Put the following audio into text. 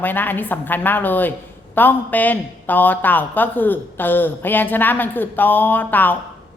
ไว้นะ อันนี้สำคัญมากเลย ต้องเป็นตอเต่าก็คือเตอพยัญชนะมันคือตอเต่า